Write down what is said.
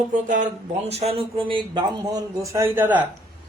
প্রকার বংশানুক্রমিক ব্রাহ্মণ গোসাই দ্বারা।